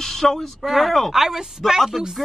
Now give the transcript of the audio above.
Show his girl. I respect you.